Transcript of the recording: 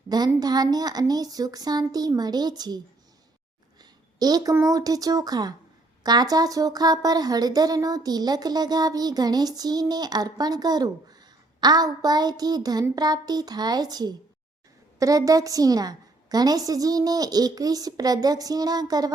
ધન ધાન્ય અને સુખ શાંતિ મળે છે. એક મૂઠ ચોખા. કાચા ચોખા પર હળદરનો તિલક લગાવી ગણેશજીને અર્પણ કરો. આ ઉપાયથી ધન પ્રાપ્તિ થાય છે. પ્રદક્ષિણા. ગણેશજીને 21 પ્રદક્ષિણા કરવા.